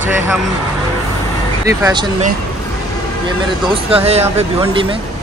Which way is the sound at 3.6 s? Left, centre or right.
Centre.